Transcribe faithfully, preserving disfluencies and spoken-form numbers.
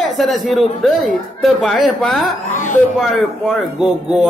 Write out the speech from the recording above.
Sanes hirup deui, teu paeh Pak, teu paeh paeh gogo.